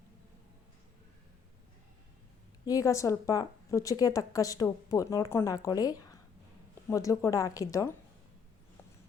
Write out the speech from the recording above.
ಈಗ ಸ್ವಲ್ಪ ರುಚಿಗೆ ತಕ್ಕಷ್ಟು ಉಪ್ಪು ನೋಡ್ಕೊಂಡು ಹಾಕ್ಕೊಳ್ಳಿ, ಮೊದಲು ಕೂಡ ಹಾಕಿದ್ದು.